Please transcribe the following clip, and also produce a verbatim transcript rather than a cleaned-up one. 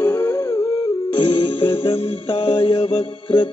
एकदन्ताय वक्र।